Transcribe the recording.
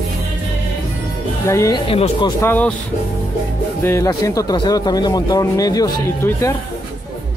Y ahí en los costados del asiento trasero también le montaron medios y tweeter.